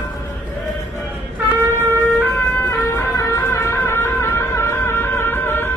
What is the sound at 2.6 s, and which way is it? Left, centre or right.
Music, left.